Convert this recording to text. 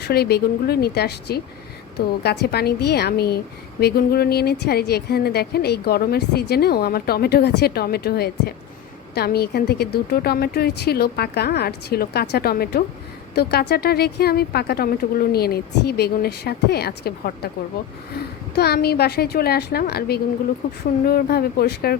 আসলে এই বেগুনগুলো নিতে আসছি। তো গাছে পানি দিয়ে আমি বেগুনগুলো নিয়ে নিচ্ছি। আর এই যে এখানে দেখেন, এই গরমের সিজনেও আমার টমেটো গাছে টমেটো হয়েছে। তো আমি এখান থেকে দুটো টমেটোই ছিল পাকা, আর ছিল কাঁচা টমেটো। তো কাঁচাটা রেখে আমি পাকা টমেটোগুলো নিয়ে নিচ্ছি, বেগুনের সাথে আজকে ভর্তা করব। তো আমি বাসায় চলে আসলাম, আর বেগুনগুলো খুব সুন্দরভাবে পরিষ্কার।